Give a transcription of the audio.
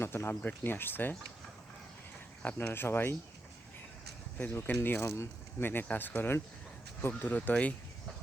নতুন আপডেট নিয়ে আসছে। আপনারা সবাই ফেসবুকের নিয়ম মেনে কাজ করুন, খুব দ্রুতই।